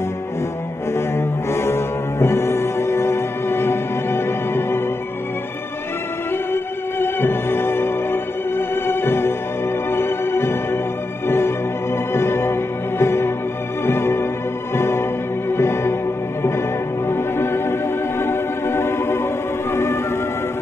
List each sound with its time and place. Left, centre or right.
0.9 s cello: left
6.5 s music: left
17.1 s music: left